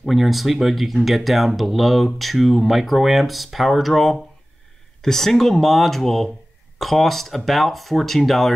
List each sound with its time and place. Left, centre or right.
0.0 s speech: centre